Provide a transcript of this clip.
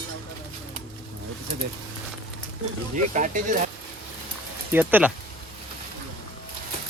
येतला.